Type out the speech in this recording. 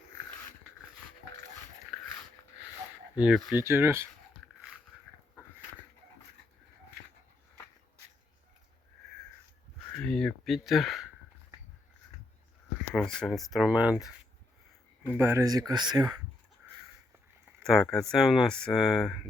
Юпітерус. Юпітер. Ось інструмент в березі косив. Так, а це у нас.